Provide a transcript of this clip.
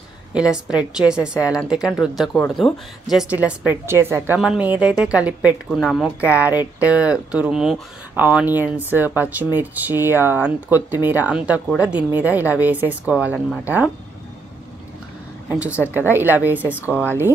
ఇలా స్ప్రెడ్ చేసేసేయాలి, అంతేకాని రుద్దకూడదు. జస్ట్ ఇలా స్ప్రెడ్ చేశాక మనం ఏదైతే కలిపి పెట్టుకున్నామో క్యారెట్ తురుము, ఆనియన్స్, పచ్చిమిర్చి, కొత్తిమీర అంతా కూడా దీని మీద ఇలా వేసేసుకోవాలన్నమాట. అండ్ చూసారు కదా, ఇలా వేసేసుకోవాలి.